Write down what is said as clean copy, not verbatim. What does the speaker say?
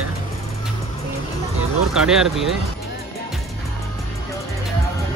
ஏதோ ஒரு கடையாக இருக்குது.